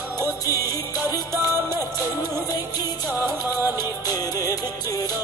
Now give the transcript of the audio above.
ओ जी करदा मैं तैनू वेखी जावां नी तेरे विच।